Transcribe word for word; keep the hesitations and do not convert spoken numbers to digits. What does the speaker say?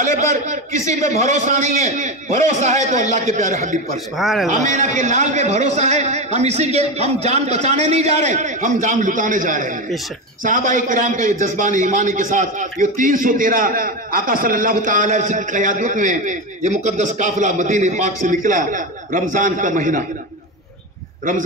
पर किसी पे भरोसा नहीं है, भरोसा है तो अल्लाह के प्यारे हबीब पर। आमीना के लाल पे भरोसा है। हम इसी के हम जान बचाने नहीं जा रहे, हम जान लुटाने जा रहे हैं। सहाबा कराम का ये जज्बा ईमानी के साथ ये तीन सौ तेरह आका सल्लल्लाहु तआला अलैहि वसल्लम की क़यादत में ये मुकद्दस काफिला मदीने पाक से निकला। रमज़ान का महीना, रमज़ान।